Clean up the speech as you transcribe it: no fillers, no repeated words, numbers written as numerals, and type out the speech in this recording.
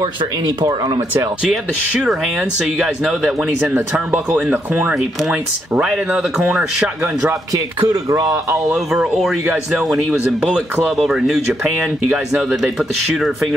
Works for any part on a Mattel. So you have the shooter hand, so you guys know that when he's in the turnbuckle in the corner, he points right in the other corner, shotgun drop kick, coup de grace all over. Or you guys know when he was in Bullet Club over in New Japan, you guys know that they put the shooter finger.